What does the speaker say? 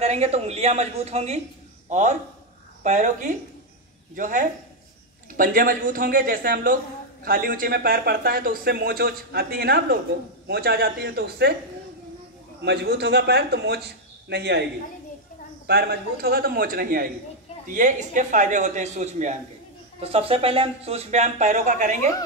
करेंगे तो उंगलियां मजबूत होंगी और पैरों की जो है पंजे मजबूत होंगे। जैसे हम लोग खाली ऊंचे में पैर पड़ता है तो उससे मोच वोच आती है ना, आप लोगों को मोच आ जाती है, तो उससे मजबूत होगा पैर तो मोच नहीं आएगी, पैर मजबूत होगा तो मोच नहीं आएगी। तो ये इसके फायदे होते हैं सूक्ष्म व्यायाम के। तो सबसे पहले हम सूक्ष्म व्यायाम पैरों का करेंगे।